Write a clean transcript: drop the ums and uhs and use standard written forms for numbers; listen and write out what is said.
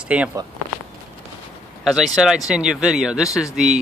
Tampa. As I said, I'd send you a video. This is the